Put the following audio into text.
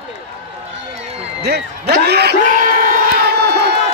দাঁড়িয়েছে।